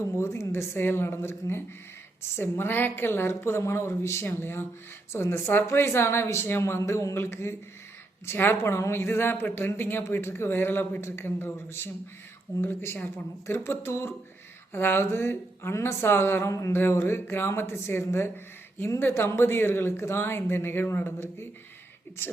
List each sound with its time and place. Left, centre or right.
0.0 s speech: left